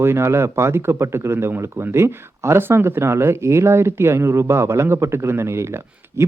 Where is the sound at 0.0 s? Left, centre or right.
Right.